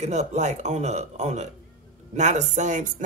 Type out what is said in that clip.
Up like on a not a same,